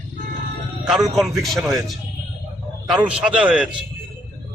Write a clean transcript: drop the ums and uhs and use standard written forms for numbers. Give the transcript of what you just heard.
কারোর কনভিকশন হয়েছে, কারোর সাজা হয়েছে।